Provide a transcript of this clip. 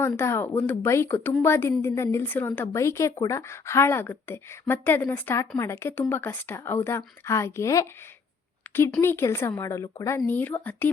ಅಂತಹ ಒಂದು ಬೈಕು ತುಂಬ ದಿನದಿಂದ ನಿಲ್ಲಿಸಿರುವಂಥ ಬೈಕೇ ಕೂಡ ಹಾಳಾಗುತ್ತೆ, ಮತ್ತು ಅದನ್ನು ಸ್ಟಾರ್ಟ್ ಮಾಡೋಕ್ಕೆ ತುಂಬ ಕಷ್ಟ, ಹೌದಾ? ಹಾಗೆ ಕಿಡ್ನಿ ಕೆಲಸ ಮಾಡಲು ಕೂಡ ನೀರು ಅತಿ.